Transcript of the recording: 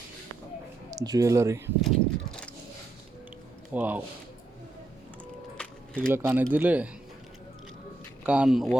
Jewellery, wow, এগুলো কানে দিলে কান।